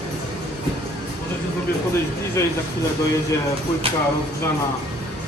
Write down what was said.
Możecie sobie podejść bliżej, za chwilę dojedzie płytka rozgrzana.